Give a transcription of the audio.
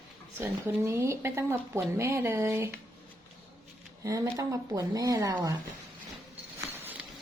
ส่วนคนนี้ไม่ต้องมาป่วนแม่เลย ฮะไม่ต้องมาป่วนแม่เราอ่ะ